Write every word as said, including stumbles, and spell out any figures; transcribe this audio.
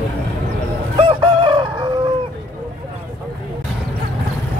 (no speech)